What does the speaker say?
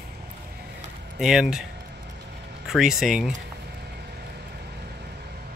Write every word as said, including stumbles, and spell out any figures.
And creasing.